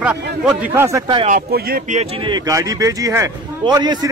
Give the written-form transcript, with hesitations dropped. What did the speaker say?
और दिखा सकता है आपको। ये पीएचई ने एक गाड़ी भेजी है और ये।